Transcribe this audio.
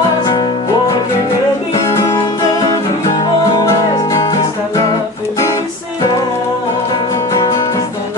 Porque en el disfrute vivo es, está la felicidad. Está.